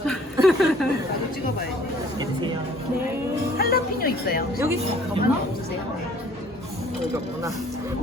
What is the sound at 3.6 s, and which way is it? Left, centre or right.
Speech, left.